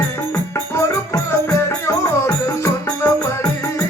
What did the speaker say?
பொறுப்புள்ள பெரியோர்கள் சொன்னபடி.